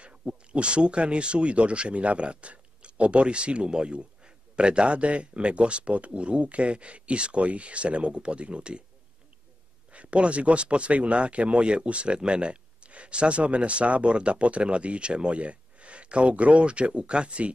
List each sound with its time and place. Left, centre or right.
0.5 s speech: right
9.9 s speech: right